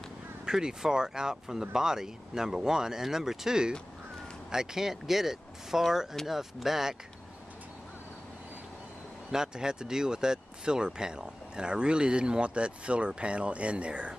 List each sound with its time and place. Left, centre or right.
0.5 s speech: centre
9.3 s speech: centre